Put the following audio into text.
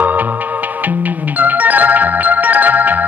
(no speech)